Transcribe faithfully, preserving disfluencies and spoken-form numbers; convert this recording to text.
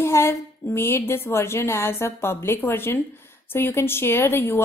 Have made this version as a public version, so you can share the U